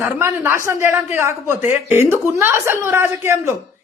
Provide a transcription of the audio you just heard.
ధర్మాన్ని నాశనం చేయడానికి కాకపోతే ఎందుకున్నావు అసలు నువ్వు రాజకీయంలో?